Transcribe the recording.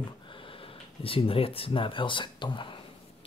I synnerhet när vi har sett dem.